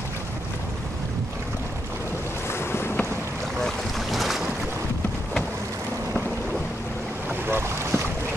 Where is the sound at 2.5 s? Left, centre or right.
Left.